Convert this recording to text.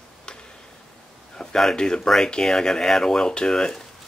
I've got to do the break-in. I got to add oil to it.